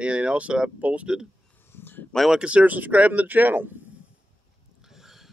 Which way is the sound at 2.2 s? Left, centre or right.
Centre.